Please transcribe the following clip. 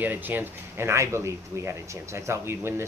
Had a chance, and I believed we had a chance. I thought we'd win this.